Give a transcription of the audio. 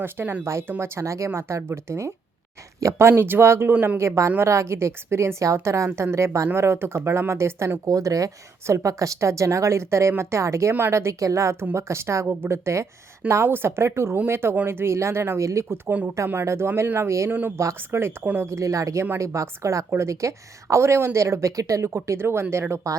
ಅಷ್ಟೇ, ನಾನು ಬಾಯಿ ತುಂಬ ಚೆನ್ನಾಗೇ ಮಾತಾಡ್ಬಿಡ್ತೀನಿ. ಯಪ್ಪ, ನಿಜವಾಗ್ಲೂ ನಮಗೆ ಭಾನುವಾರ ಆಗಿದ್ದ ಎಕ್ಸ್ಪೀರಿಯೆನ್ಸ್ ಯಾವ ಥರ ಅಂತಂದರೆ, ಭಾನುವಾರ ಹೊತ್ತು ಕಬ್ಬಾಳಮ್ಮ ದೇವಸ್ಥಾನಕ್ಕೆ ಹೋದರೆ ಸ್ವಲ್ಪ ಕಷ್ಟ, ಜನಗಳಿರ್ತಾರೆ ಮತ್ತು ಅಡುಗೆ ಮಾಡೋದಕ್ಕೆಲ್ಲ ತುಂಬ ಕಷ್ಟ ಆಗೋಗ್ಬಿಡುತ್ತೆ. ನಾವು ಸಪ್ರೇಟು ರೂಮೇ ತೊಗೊಂಡಿದ್ವಿ, ಇಲ್ಲಾಂದರೆ ನಾವು ಎಲ್ಲಿ ಕುತ್ಕೊಂಡು ಊಟ ಮಾಡೋದು? ಆಮೇಲೆ ನಾವು ಏನೂ ಬಾಕ್ಸ್ಗಳು ಎತ್ಕೊಂಡು ಹೋಗಿರಲಿಲ್ಲ ಅಡುಗೆ ಮಾಡಿ ಬಾಕ್ಸ್ಗಳು ಹಾಕ್ಕೊಳ್ಳೋದಕ್ಕೆ. ಅವರೇ ಒಂದೆರಡು ಬಕೆಟಲ್ಲೂ ಕೊಟ್ಟಿದ್ದರು, ಒಂದೆರಡು.